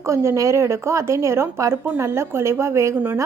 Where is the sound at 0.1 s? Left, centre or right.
Right.